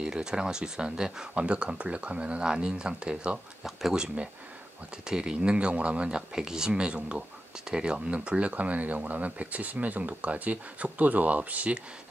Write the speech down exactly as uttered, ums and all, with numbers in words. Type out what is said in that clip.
촬영할 수 있었는데 완벽한 블랙 화면은 아닌 상태에서 약 백오십 매, 뭐 디테일이 있는 경우라면 약 백이십 매 정도, 디테일이 없는 블랙 화면의 경우라면 백칠십 매 정도까지 속도 저하 없이.